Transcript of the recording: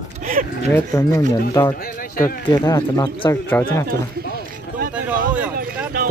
Với tôi nhiều nhận tao cực kia thế là nó chơi trở thế nào.